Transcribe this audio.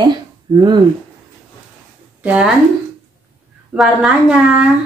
Dan warnanya.